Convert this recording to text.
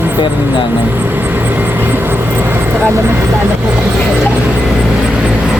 Yung pera ni nanay. Saka naman sana po kami.